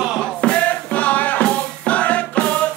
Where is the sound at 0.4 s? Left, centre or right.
Centre.